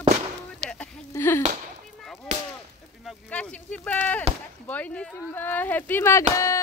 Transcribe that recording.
बयनिसिमबो happy मागो।